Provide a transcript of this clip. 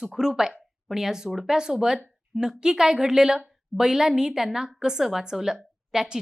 सुखरूप आहे. पण या जोडप्यासोबत नक्की काय घडलेलं, बैलांनी त्यांना कसं वाचवलं, त्याची